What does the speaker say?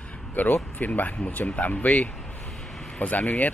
Cross phiên bản 1.8V có giá niêm yết.